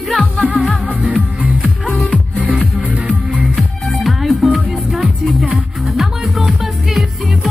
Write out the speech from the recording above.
Играла. Знаю, в поисках тебя, она мой компас и всего.